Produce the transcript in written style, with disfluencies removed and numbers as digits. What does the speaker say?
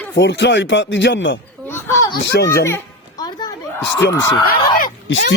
Furkan ip atlayacak mı? Bir şey olacak mı? Arda abi. İstiyor musun? İstiyor.